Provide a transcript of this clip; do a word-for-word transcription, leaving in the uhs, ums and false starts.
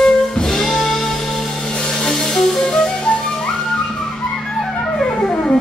(no speech)